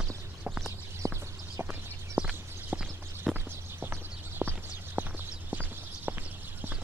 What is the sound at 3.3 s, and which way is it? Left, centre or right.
Clip-clop, right.